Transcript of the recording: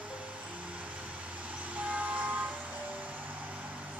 (no speech)